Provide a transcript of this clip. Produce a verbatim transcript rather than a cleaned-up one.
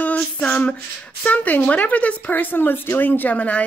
some something, whatever this person was doing, Gemini.